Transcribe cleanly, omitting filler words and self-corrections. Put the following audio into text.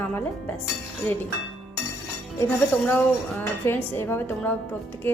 নামালে ব্যাস রেডি। এভাবে তোমরাও ফ্রেন্ডস, এভাবে তোমরাও প্রত্যেকে।